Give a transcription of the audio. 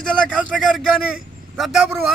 జిల్లా కలెక్టర్ గారికి కానీ పెద్దాపురం.